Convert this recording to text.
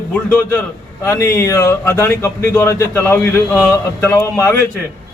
Bulldozer આની Adani company દ્વારા જે ચલાવવામાં આવે છે.